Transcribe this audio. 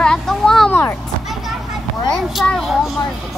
At the Walmart. We're inside Walmart.